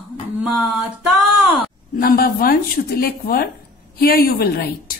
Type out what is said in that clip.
Mata. Number 1, Shrutilekh word. Here you will write.